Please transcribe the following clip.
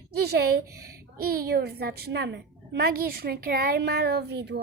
Dzisiaj i już zaczynamy. Magiczny kraj malowidło.